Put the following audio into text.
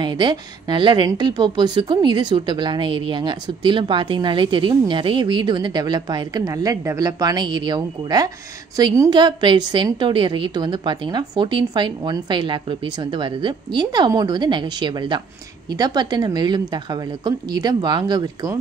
இது நல்ல ரெண்டல் பர்பஸுக்கும் இது சூட்டபிளான ஏரியாங்க. சுற்றிலும் பார்த்தீங்கனாலே தெரியும், நிறைய வீடு வந்து டெவலப் ஆகிருக்கு. நல்ல டெவலப்பான ஏரியாவும் கூட. ஸோ இங்கே சென்ட்டோடைய ரேட் வந்து பார்த்தீங்கன்னா 14.15 lakh rupees வந்து வருது. இந்த அமௌண்ட் வந்து நெகோஷியபிள் தான். இதை பற்றின மேலும் தகவலுக்கும் இடம் வாங்க விற்கவும்.